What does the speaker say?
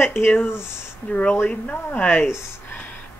Is really nice.